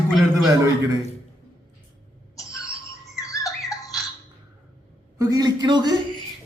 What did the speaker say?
അടുത്ത് വില വയ്ക്കണേ. നോക്ക്, ഇളിക്കണോക്ക്.